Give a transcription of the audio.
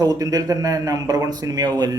South ഇന്ത്യയിൽ തന്നെ number 1 സിനിമയാവും.